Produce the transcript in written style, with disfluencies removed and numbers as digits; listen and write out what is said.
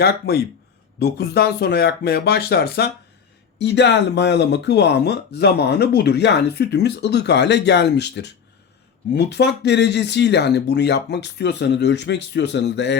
Yakmayıp 9'dan sonra yakmaya başlarsa ideal mayalama kıvamı zamanı budur. Yani sütümüz ılık hale gelmiştir. Mutfak derecesiyle hani bunu yapmak istiyorsanız, ölçmek istiyorsanız da eğer.